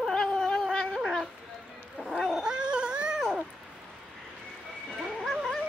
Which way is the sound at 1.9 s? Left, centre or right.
Centre.